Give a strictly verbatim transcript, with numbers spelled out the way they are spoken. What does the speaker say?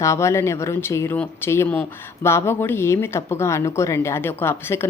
కావాలని ఎవరూ చేయరు, చెయ్యము. బాబా కూడా ఏమి తప్పుగా అనుకోరండి. అది ఒక అపశకునం.